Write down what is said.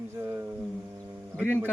Green.